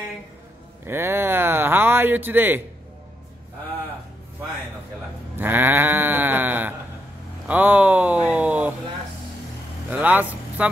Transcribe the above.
Yeah, how are you today? Fine, okay lah. Ah. Oh, the last.